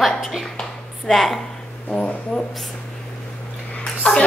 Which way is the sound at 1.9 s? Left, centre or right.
Left.